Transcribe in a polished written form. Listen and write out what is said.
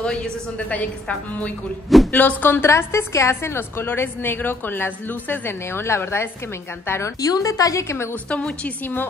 Y eso es un detalle que está muy cool. Los contrastes que hacen los colores negro con las luces de neón, la verdad es que me encantaron. Y un detalle que me gustó muchísimo